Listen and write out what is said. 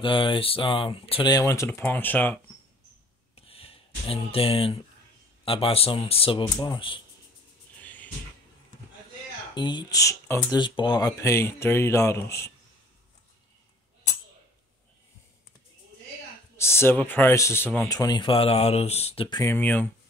Guys, today I went to the pawn shop and then I bought some silver bars. Each of this bar I pay $30. Silver price is around $25. The premium.